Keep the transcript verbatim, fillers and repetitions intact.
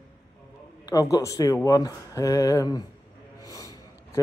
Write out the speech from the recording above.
I've got a steel one. Um,